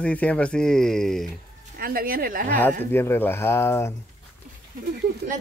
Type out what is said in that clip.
Sí, siempre así. Anda bien relajada. Ajá, bien relajada.